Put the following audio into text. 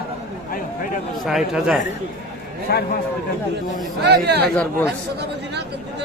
60,000, 60,000 বলছে।